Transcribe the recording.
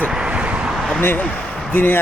আপনি দিনে।